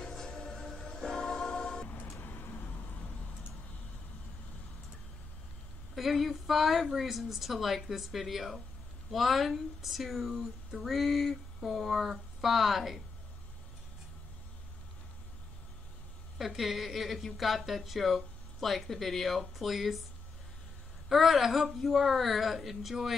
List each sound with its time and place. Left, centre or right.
0.0 s music: centre
2.1 s vehicle: left
5.9 s speech: centre
16.3 s speech: centre
21.1 s speech: centre